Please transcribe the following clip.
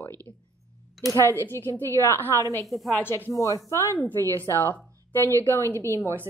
For you. Because if you can figure out how to make the project more fun for yourself, then you're going to be more